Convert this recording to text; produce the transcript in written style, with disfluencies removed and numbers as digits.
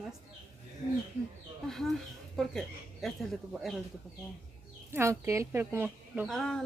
Este. Ajá, porque este es el de tu, era el de tu papá. Ah, ok, pero como lo... Ah,